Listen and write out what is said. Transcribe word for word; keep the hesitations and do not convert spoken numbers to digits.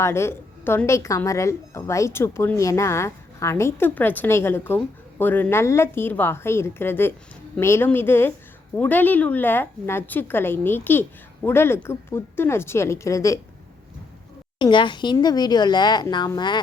தொண்டை கமறல், வயிற்றுப்புண் என அனைத்து பிரச்சனைகளுக்கும் ஒரு நல்ல தீர்வாக இருக்கிறது. மேலும் இது உடலில் உள்ள நச்சுக்களை நீக்கி உடலுக்கு புத்துணர்ச்சி அளிக்கிறது. இந்த வீடியோவில் நாம்.